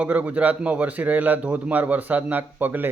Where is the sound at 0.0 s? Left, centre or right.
Centre.